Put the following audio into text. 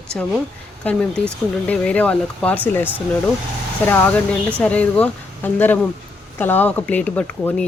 వచ్చాము. కానీ మేము తీసుకుంటుంటే వేరే వాళ్ళకు పార్సిల్ వేస్తున్నాడు. సరే ఆగండి అంటే సరే ఇదిగో అందరము తలా ఒక ప్లేట్ పట్టుకొని.